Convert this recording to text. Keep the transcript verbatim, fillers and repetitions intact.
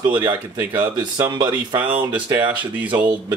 Possibility I can think of is somebody found a stash of these old